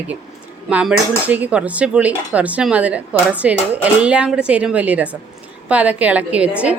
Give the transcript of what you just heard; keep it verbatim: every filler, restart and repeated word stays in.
മാമ്പഴ പുളിശ്ശേരിക്ക് കുറച്ച് പുളി, കുറച്ച് മധുരം, കുറച്ച് എരിവ് എല്ലാം കൂടെ ചേരുമ്പോൾ വലിയ രസം. അപ്പോൾ അതൊക്കെ ഇളക്കി വെച്ച്.